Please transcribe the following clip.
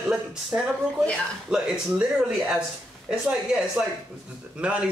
Look, stand up real quick. Yeah. Look, it's literally as, it's like, yeah, it's like Melanie's.